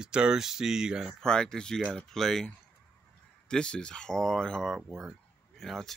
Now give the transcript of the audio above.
You're thirsty, you got to practice, you got to play. This is hard, hard work. And I'll tell